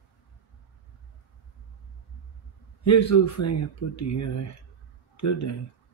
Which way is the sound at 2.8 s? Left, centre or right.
Left.